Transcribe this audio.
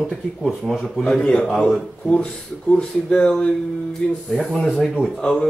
Ну такий курс, може А ні, політика, але курс іде, але він. А як вони зайдуть? Але